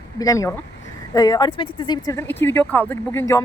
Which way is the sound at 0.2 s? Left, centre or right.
Centre.